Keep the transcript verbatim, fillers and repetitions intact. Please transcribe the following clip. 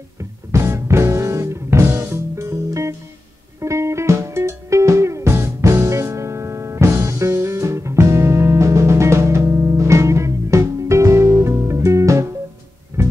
(no speech)